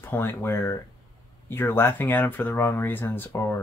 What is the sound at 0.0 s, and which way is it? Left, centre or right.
Speech, left.